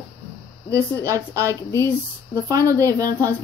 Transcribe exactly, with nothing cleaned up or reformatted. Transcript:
This is I, I these the final day of Venomtown's.